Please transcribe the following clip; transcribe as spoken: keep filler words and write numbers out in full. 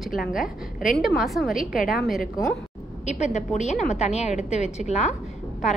வச்சுக்கலாங்க. ரெண்டு மாதம் வரை கெடாமல் இருக்கும். இப்போ இந்த பொடியை நம்ம தனியாக எடுத்து வச்சுக்கலாம். பாருங்க.